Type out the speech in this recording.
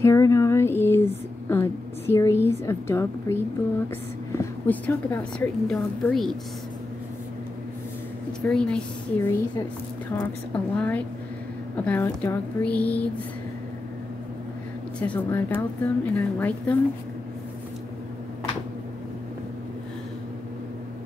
Terranova is a series of dog breed books which talk about certain dog breeds. It's a very nice series that talks a lot about dog breeds. It says a lot about them, and I like them.